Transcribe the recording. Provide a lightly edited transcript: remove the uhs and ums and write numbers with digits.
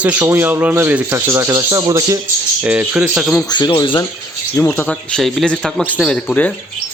Ve şovun yavrularına bilezik takacağız arkadaşlar. Buradaki kırık takımın kuşuydu. O yüzden bilezik takmak istemedik buraya.